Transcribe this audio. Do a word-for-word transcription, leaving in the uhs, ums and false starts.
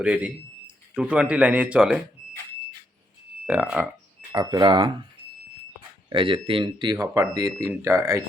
Ready. Two twenty লাইনে চলে। তা আপনারা এই যে তিনটি হপার দিয়ে তিনটা।